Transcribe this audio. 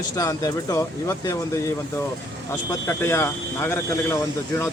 ಇಷ್ಟ ಅಂತ ಹೇಳ್ಬಿಟ್ಟು ಇವತ್ತೇ ಒಂದು ಈ ಒಂದು ಅಶ್ವತ್ಥಕಟ್ಟೆಯ ನಾಗರಕಲ್ಲುಗಳ ಒಂದು.